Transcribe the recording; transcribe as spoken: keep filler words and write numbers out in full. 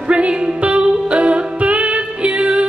Rainbow above you.